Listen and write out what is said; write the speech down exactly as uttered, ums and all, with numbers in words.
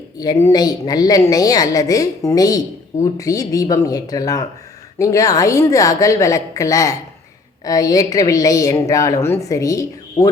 எண்ணெய், நல்லெண்ணெய் அல்லது நெய் ஊற்றி தீபம் ஏற்றலாம். நீங்கள் ஐந்து அகல் விளக்கில் ஏற்றவில்லை என்றாலும் சரி, ஒரு.